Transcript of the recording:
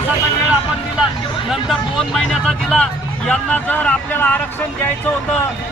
दिवसाचा वेळ आपण दिला, नंतर 2 महिन्याचा दिला. यांना जर आपल्याला आरक्षण द्यायचं होतं.